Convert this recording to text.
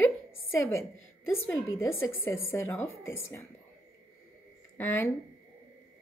7. This will be the successor of this number. And